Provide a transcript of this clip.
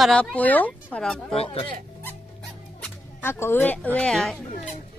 空っぽよ、空っぽ。あ、こう上、上や。